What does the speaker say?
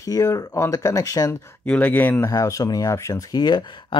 Here on the connection, you'll again have so many options here.